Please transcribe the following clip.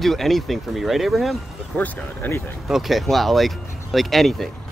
Do anything for me, right, Abraham? Of course, God, anything. Okay, wow, like anything.